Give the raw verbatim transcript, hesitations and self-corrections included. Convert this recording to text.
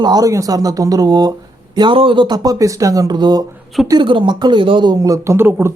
ஆரோக்கியம் சார்ந்த தொந்தரவோ, யாரோ ஏதோ தப்பாக பேசிட்டாங்கன்றதோ, சுற்றி இருக்கிற மக்கள் ஏதாவது உங்களை தொந்தரவு கொடுத்து.